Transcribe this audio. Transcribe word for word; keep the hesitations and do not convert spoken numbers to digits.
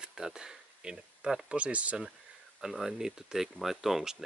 That in bad position, and I need to take my tongs.